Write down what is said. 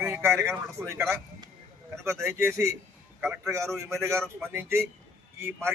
కార్యక్రమం నడుస్తుంది ఇక్కడ. కనుక దయచేసి కలెక్టర్ గారు, ఎమ్మెల్యే గారు స్పందించి ఈ.